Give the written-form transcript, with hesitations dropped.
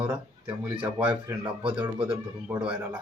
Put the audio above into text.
नवरा त्या मुलीच्या बॉयफ्रेंडला बदड बदड धरून बडवायला लागला.